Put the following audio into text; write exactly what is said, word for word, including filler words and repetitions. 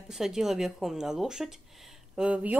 Посадила верхом на лошадь. В